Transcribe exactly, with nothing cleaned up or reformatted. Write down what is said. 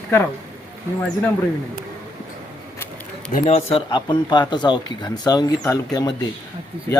करावं, ही माझी नम्र विनंती. धन्यवाद सर. आपण पाहतच आहोत की घनसावंगी तालुक्यामध्ये अतिशय. या.